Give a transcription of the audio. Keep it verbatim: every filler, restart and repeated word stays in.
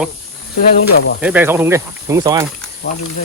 ซื้อใส่ถุงเดียวบ่ เฮ้ยแบ่งสองถุงดิถุงสองอัน ว่าซื้อใส่